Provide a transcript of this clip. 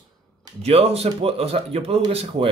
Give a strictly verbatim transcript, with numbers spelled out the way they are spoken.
Yo se puedo, o sea, yo puedo jugar ese juego.